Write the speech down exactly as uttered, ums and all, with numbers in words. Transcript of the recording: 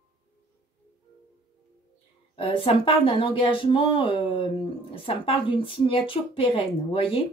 Euh, ça me parle d'un engagement, euh, ça me parle d'une signature pérenne, vous voyez.